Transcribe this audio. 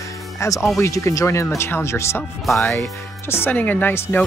As always, you can join in the challenge yourself by just sending a nice note.